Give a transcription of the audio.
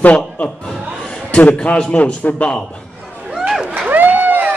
Thought up to the cosmos for Bob.